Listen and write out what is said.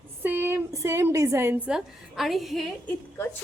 Same same डिझाईनचं आणि हे इतकं.